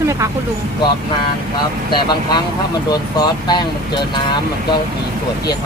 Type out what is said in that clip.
ช่ไหมคะคุณลุง กรอบนานครับ แต่บางครั้งถ้ามันโดนซอสแป้งมันเจอน้ำมันก็มีส่วนที่จะ